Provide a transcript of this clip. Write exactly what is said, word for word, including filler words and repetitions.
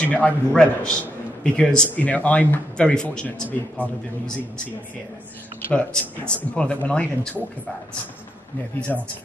I would relish, because you know I'm very fortunate to be part of the museum team here, but it's important that when I then talk about you know, these artifacts.